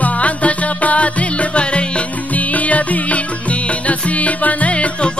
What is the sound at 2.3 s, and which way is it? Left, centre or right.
Music, left.